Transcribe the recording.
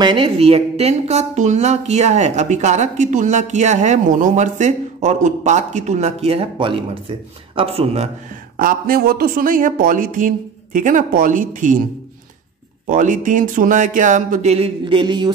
मैंने रिएक्टेंट का तुलना किया है, अभिकारक की तुलना किया है मोनोमर से और उत्पाद की तुलना किया है पॉलीमर से। अब सुनना, आपने वो तो सुना ही है पॉलीथीन, ठीक है ना, पॉलीथीन, पॉलीथीन सुना है क्या? हम तो डेली यूज।